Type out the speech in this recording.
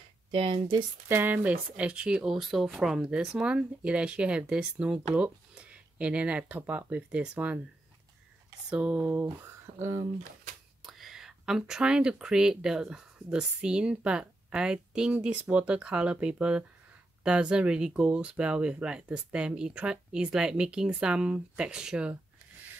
Then this stamp is actually also from this one. It actually have this snow globe, and then I top up with this one. So I'm trying to create the scene, but I think this watercolor paper doesn't really goes well with like the stamp. It's like making some texture.